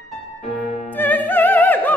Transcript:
Der Jäger.